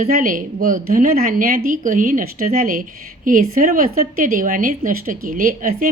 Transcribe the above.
झाले व धनधान्यादिकही नष्ट झाले. हे सर्व सत्यदेवानेच नष्ट केले असे.